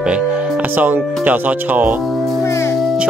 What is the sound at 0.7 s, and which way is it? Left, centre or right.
Speech, right.